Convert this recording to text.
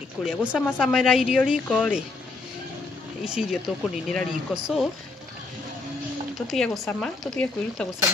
Kũrĩa gũcamacamĩra irio riko rĩ, ici irio tũkũninĩra riko, so tũtige gũcama, tũtige kwĩruta gũcama.